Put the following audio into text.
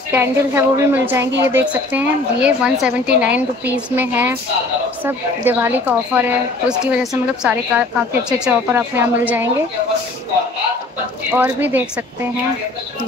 Candle है वो भी मिल जाएंगी। ये देख सकते हैं, ये 179 रुपीज़ में है। सब दिवाली का ऑफ़र है, उसकी वजह से मतलब सारे काफ़ी अच्छे अच्छे ऑफ़र आपको यहाँ मिल जाएंगे। और भी देख सकते हैं।